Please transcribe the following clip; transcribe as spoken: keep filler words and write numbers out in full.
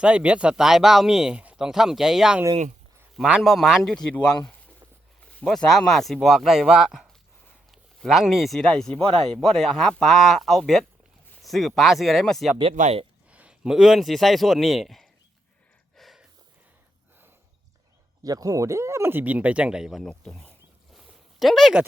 ใส่เบ็ดสไตล์บ้าวมีต้องทำใจอย่างหนึ่งหมานบ่หมานอยู่ที่ดวง บ่สามารถสิบอกได้ว่า หลังนี้สิได้สิบ่ได้บ่ได้หาปลาเอาเบ็ด ซื้อปลาซื้ออะไรมาเสียบเบ็ดไว้ มื้ออื่นสิใส่ส่วนนี้ อยากฮู้เด้มันสิบินไปจังใดวะนกตัวนี้ จังไดก็